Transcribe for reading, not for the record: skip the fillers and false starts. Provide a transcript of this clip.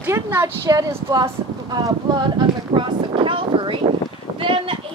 Did not shed his blood on the cross of Calvary, then